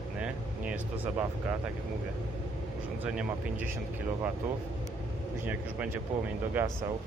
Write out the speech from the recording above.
Nie jest to zabawka, tak jak mówię. Urządzenie ma 50 kW. Później jak już będzie płomień dogasał,